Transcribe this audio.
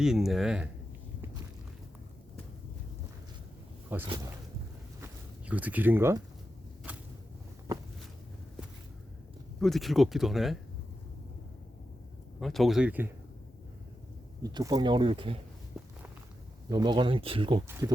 있네. 가서 봐. 이것도 길인가? 이것도 길 같기도 하네. 저기서 이렇게 이쪽 방향으로 이렇게 넘어가는 길 같기도.